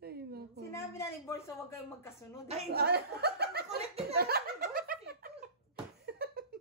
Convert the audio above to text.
Ay, nako. Sinabi na ni Borso, huwag kayong magkasunod. Ay, kulit din na.